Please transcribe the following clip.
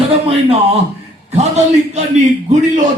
క్షణమైన కదలిక నీ గుడిలో.